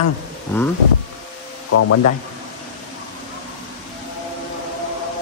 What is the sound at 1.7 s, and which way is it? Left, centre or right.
Speech, left.